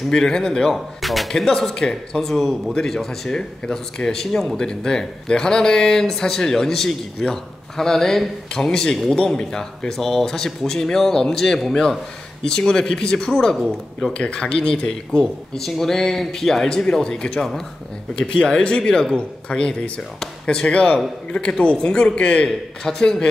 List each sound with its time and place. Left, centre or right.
0.1 s speech: centre